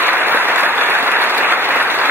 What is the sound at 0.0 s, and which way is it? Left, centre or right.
Applause, right.